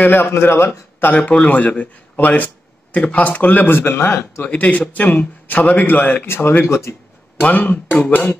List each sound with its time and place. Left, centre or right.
0.0 s a man's voice: left
1.1 s speech: left
4.5 s speech: left
6.6 s speech: left
7.3 s speech: left